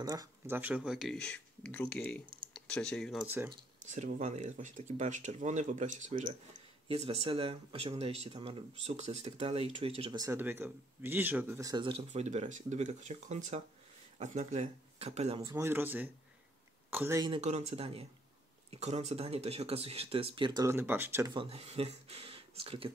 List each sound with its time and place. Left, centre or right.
0.0 s speech: centre
3.9 s speech: right
15.4 s speech: centre
17.4 s speech: right